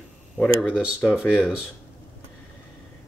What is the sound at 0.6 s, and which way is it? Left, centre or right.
Speech, centre.